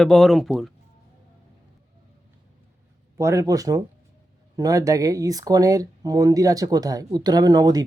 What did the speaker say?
বহরমপুর। পরের প্রশ্ন 9 দাগে ইস্কনের মন্দির আছে কোথায়? উত্তর হবে নবদ্বীপ।